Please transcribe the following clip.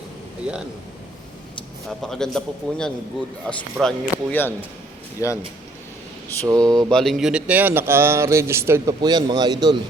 Ayan. Napakaganda po po niyan. Good as brand new po yan. Yan. So, baling unit na yan, naka-registered pa po yan, mga idol.